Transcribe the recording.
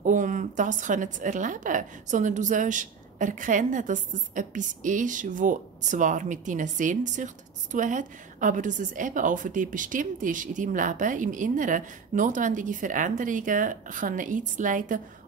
um das können zu erleben, sondern du sollst erkennen, dass das etwas ist, was zwar mit deinen Sehnsüchten zu tun hat, aber dass es eben auch für dich bestimmt ist, in deinem Leben, im Inneren, notwendige Veränderungen können einzuleiten.